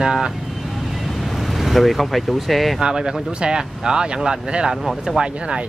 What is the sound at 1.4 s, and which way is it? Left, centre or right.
Speech, centre.